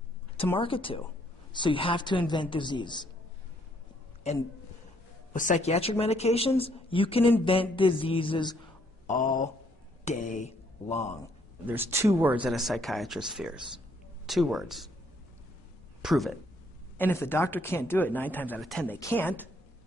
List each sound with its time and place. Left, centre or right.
0.4 s speech: centre
5.3 s speech: centre
10.0 s mantra: centre
11.6 s speech: centre
16.0 s speech: centre